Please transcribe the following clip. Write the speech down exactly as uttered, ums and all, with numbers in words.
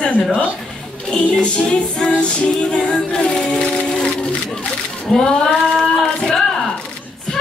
으로 이십사 시간. 와, 제가.